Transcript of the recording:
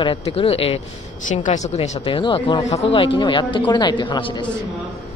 からやってくる、新快速電車というのはこの加古川駅にはやってこれないという話です。